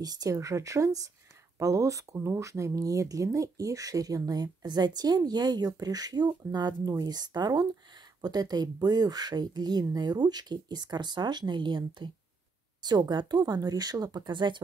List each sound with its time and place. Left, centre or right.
0.0 s speech: right
2.1 s speech: right
12.8 s speech: right